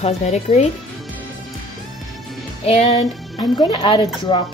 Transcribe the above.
Cosmetic grade. And I'm going to add a drop.